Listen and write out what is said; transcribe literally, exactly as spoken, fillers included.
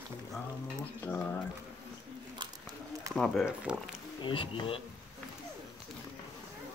We almost done. My bad, folks. It's good.